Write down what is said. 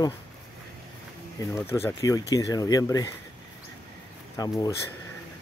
Y nosotros aquí hoy 15 de noviembre estamos.